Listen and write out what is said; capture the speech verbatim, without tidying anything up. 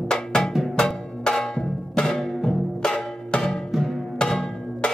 (no speech)